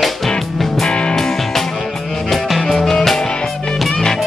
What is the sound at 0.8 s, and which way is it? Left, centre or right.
Music, left.